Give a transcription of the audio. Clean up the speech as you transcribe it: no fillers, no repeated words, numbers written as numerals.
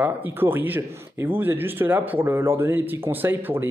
Ils corrigent. Et vous, vous êtes juste là pour leur donner des petits conseils pour